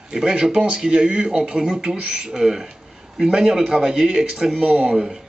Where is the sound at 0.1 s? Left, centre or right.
Centre.